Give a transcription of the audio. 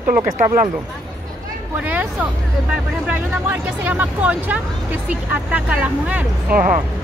Lo que está hablando. Por eso, por ejemplo, hay una mujer que se llama Concha que sí ataca a las mujeres. Ajá.